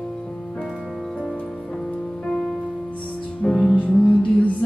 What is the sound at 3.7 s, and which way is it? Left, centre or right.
Music, left.